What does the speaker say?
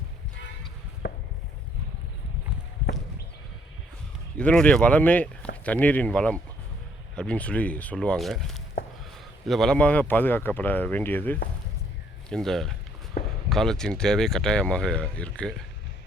இதனுடைய வளமே தண்ணீரின் வளம் அப்படின்னு சொல்லுவாங்க. இதை வளமாக பாதுகாக்கப்பட வேண்டியது இந்த காலத்தின் தேவை கட்டாயமாக இருக்குது.